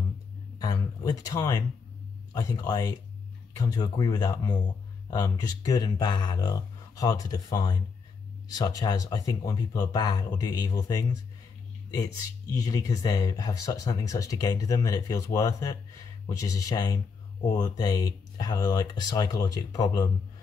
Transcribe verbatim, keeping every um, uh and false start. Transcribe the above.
And with time, I think I come to agree with that more. Um, just good and bad are hard to define, such as I think when people are bad or do evil things, it's usually 'cause they have such something such to gain to them that it feels worth it, which is a shame, or they have a, like a psychological problem.